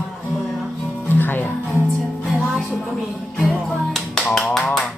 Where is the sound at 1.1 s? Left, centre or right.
Left.